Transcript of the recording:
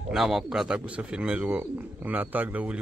N-am apucat acum să filmez un atac de.